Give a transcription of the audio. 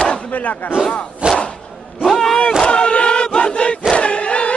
بسم اللہ کرا۔ غربت کی۔